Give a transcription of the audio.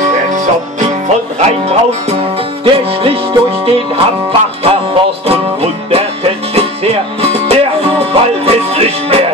Der Zombie von Rheinbraun, der schlich durch den Hambacher Forst und wunderte sich sehr, der Urwald ist nicht mehr.